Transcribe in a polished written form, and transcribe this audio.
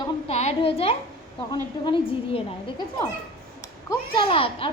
যখন টায়ার্ড হয়ে যায় তখন একটুখানি জিরিয়ে নেয়, দেখেছো? খুব চালাক। আর।